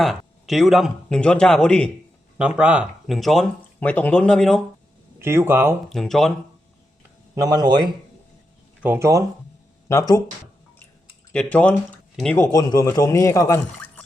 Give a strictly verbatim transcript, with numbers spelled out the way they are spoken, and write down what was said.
ซีอิ๊วดำหนึ่งช้อนชาพอดี น้ำปลาหนึ่งช้อน ไม่ต้องล้นนะพี่น้องซีอิ๊วขาวหนึ่งช้อน น้ำมันหอย สองช้อน น้ำซุป เจ็ดช้อน ทีนี้ก็คนส่วนผสมนี้ให้เข้ากัน